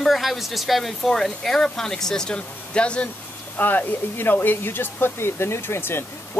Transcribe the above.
Remember how I was describing before, an aeroponic system doesn't, you just put the nutrients in.